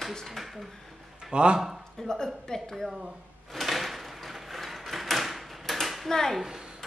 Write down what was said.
Sista öppen. Va? Det var öppet och jag. Nej!